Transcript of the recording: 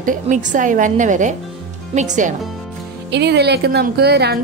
മിക്സായി വന്ന വരെ മിക്സ് ചെയ്യണം. ഇനി ഇതിലേക്ക് നമുക്ക് 2